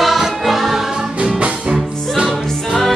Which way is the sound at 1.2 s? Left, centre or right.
Right.